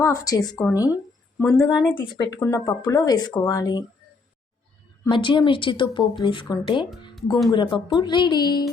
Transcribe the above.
Of చేసుకొని ముందుగానే తీసి పెట్టుకున్న పప్పులో వేసుకోవాలి. మజ్జిగ మిర్చితో పోపు వేసుకుంటే గోంగూర పప్పు రెడీ.